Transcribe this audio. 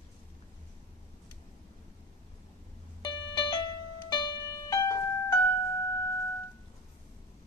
(no speech)